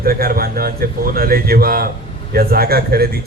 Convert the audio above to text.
पत्रकार बांधवांचे फोन आले जेव्हा या जागा खरेदी.